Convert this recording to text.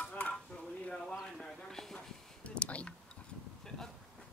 Right, so we need our line now, don't we?